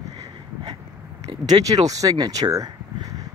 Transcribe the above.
Digital signature.